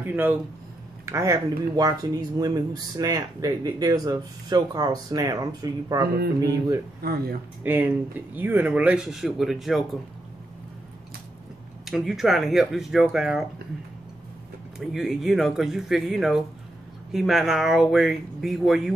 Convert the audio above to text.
You know, I happen to be watching these Women Who Snap. There's a show called Snap. I'm sure you're probably familiar with it. Oh, yeah. And you in a relationship with a joker. And you trying to help this joker out. You know, because you figure, you know, he might not always be where you